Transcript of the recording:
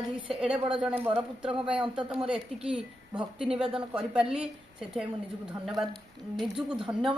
ଆଜି ସେ ଏଡ଼େ ବଡ଼ ଜଣେ ବରପୁତ୍ରଙ୍କ ପାଇଁ ଅନ୍ତତଃ ମୋର ଏତିକି ଭକ୍ତି ନିବେଦନ କରିପାରିଲି, ସେଥିପାଇଁ ମୁଁ ନିଜକୁ ଧନ୍ୟବାଦ, ନିଜକୁ ଧନ୍ୟବାଦ।